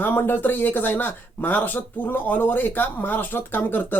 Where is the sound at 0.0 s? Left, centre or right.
Left.